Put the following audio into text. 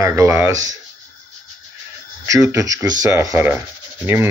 Глаз. Чуточку сахара.